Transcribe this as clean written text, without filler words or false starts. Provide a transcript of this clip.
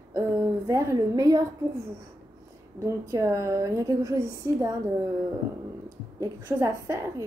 Vers le meilleur pour vous. Donc, il y a quelque chose ici, il y a quelque chose à faire, il y a